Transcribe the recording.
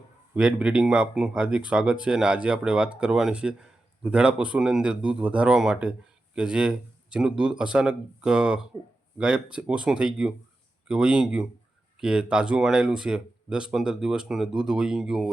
Wet બ્રીડિંગમાં આપનું હાર્દિક સ્વાગત છે અને આજે આપણે વાત કરવાની છે દુધાળા પશુની અંદર દૂધ વધારવા માટે કે જેનું દૂધ અચાનક ગાયબ ઓછું થઈ ગયું કે વહી ગયું કે તાજું વણાયેલું છે 10-15 દિવસનું ને દૂધ વહી ગયું.